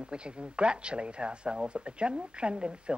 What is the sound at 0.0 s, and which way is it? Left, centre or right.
A man's voice, right.